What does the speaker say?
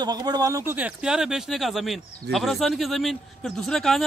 वक्फ board वालों को इख्तियार है बेचने का जमीन, कब्रिस्तान की जमीन, फिर दूसरे कहाँ।